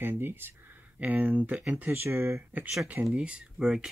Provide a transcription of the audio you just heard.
Candies and the integer extra candies where